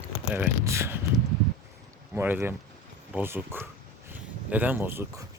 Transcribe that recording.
Evet. Moralim bozuk. Neden bozuk?